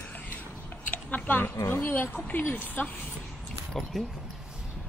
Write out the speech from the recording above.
응, 응. 아빠, 여기 왜 커피도 있어? 커피?